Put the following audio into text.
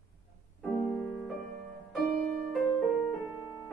(no speech)